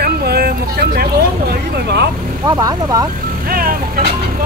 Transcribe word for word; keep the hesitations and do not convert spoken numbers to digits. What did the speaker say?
Một trăm lẻ bốn rồi với mười một. Qua bển, qua bển. một trăm.